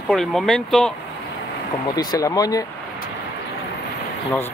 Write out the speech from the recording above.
Por el momento, como dice la Moñe, nos